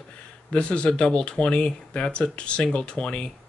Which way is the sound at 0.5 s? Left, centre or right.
Left.